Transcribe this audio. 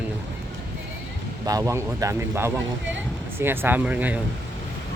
Ano, bawang oh, daming bawang oh. Kasi nga summer ngayon.